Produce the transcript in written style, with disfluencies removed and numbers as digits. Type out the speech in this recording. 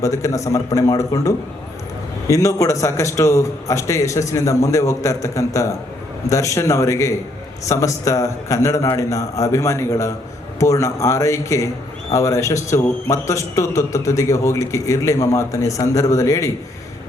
ಬದುಕನ್ನು ಸಮರ್ಪಣೆ ಮಾಡಿಕೊಂಡು ಇನ್ನೂ ಕೂಡ ಸಾಕಷ್ಟು ಅಷ್ಟೇ ಯಶಸ್ಸಿನಿಂದ ಮುಂದೆ ಹೋಗ್ತಾ ಇರ್ತಕ್ಕಂಥ ದರ್ಶನ್ ಅವರಿಗೆ ಸಮಸ್ತ ಕನ್ನಡ ನಾಡಿನ ಅಭಿಮಾನಿಗಳ ಪೂರ್ಣ ಆರೈಕೆ, ಅವರ ಯಶಸ್ಸು ಮತ್ತಷ್ಟು ತುತ್ತ ತುದಿಗೆ ಹೋಗಲಿಕ್ಕೆ ಇರಲಿ ಎಂಬ ಮಾತನ್ನೇ ಸಂದರ್ಭದಲ್ಲಿ ಹೇಳಿ.